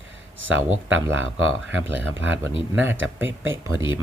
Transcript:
สาวกตำลาวก็ห้ามเผลอห้ามพลาดวันนี้น่าจะเป๊ะๆพอดี